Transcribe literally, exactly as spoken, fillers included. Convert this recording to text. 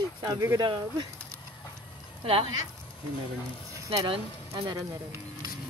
Sabi ko na nga ba. Wala? Meron yun. Meron? Ah, meron, meron.